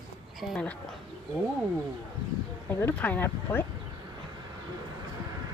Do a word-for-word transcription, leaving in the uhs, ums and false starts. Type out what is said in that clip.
Okay, pineapple. Ooh. I go to pineapple point.